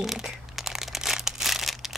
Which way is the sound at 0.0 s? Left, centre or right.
Centre.